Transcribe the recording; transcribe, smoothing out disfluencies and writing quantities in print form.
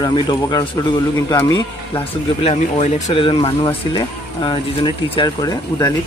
আমি ডবকাৰ ওচৰতো গ'লোঁ, কিন্তু আমি লাষ্টত গৈ পেলাই আমি OLXত এজন মানুহ আছিলে, যিজনে টিচাৰ কৰে উদালিত।